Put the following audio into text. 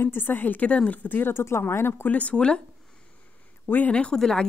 تسهل كده ان الفطيره تطلع معانا بكل سهولة. وهناخد العجينة.